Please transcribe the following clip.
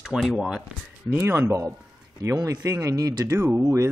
20 watt neon bulb. The only thing I need to do